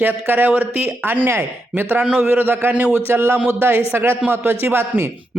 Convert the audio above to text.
शेतकऱ्यावरती अन्याय. मित्रांनो, विरोधकांनी उचलला मुद्दा, ही सगळ्यात महत्त्वाची बातमी.